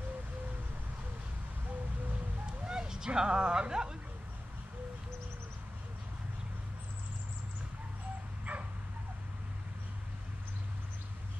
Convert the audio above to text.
Nice job. That was.